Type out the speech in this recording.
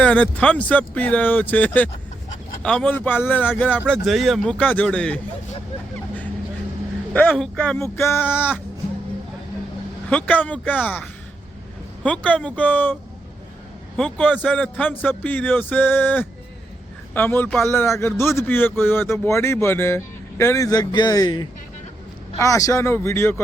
અને થમ્સ અપ પી રહ્યો છે. અમૂલ પાર્લર આગળ આપણે જઈએ મુકા જોડે. એ હુકા મુકા, હુકા મુકા, હુકો મુકો, હુકો છે ને થમ્સ અપ પી રહ્યો છે. અમૂલ પાર્લર આગળ દૂધ પીવે કોઈ હોય તો બોડી બને, એની જગ્યાએ આશાનો વિડીયો.